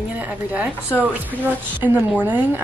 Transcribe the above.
In it every day. So it's pretty much in the morning.